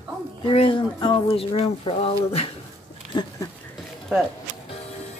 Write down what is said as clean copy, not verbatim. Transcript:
There isn't always room for all of them. But